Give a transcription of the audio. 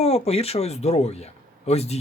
погіршилось здоров'я. Ось.